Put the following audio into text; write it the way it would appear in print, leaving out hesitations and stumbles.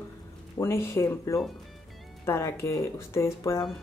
Un ejemplo para que ustedes puedan